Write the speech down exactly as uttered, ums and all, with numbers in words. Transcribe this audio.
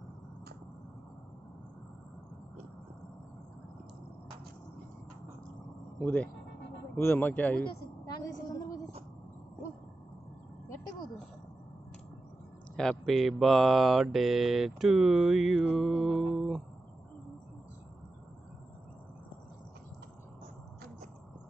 ఊదే ఊదమ్మా Kya. Happy birthday to you.